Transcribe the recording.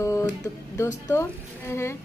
तो दोस्तों हैं।